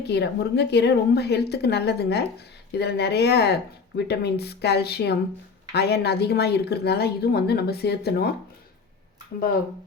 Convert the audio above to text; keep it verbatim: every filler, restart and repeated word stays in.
கீரை முருங்கைக்கீரை ரொம்ப ஹெல்த்துக்கு நல்லதுங்க. இதில் நிறைய vitamins, calcium, iron அதிகமாக இருக்கிறதுனால இதுவும் வந்து நம்ம சேர்த்தணும். நம்ம.